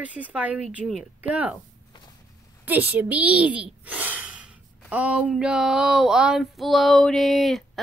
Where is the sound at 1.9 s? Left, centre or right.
Centre.